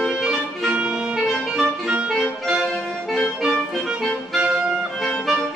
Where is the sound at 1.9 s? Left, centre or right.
Centre.